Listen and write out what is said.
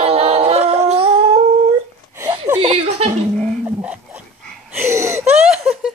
La la. Über.